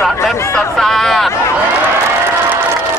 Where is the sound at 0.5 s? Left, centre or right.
Centre.